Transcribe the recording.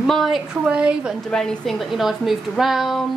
Microwave, under anything that, you know, I've moved around.